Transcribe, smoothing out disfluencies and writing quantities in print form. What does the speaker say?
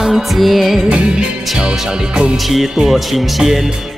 间。桥上的空气多新鲜。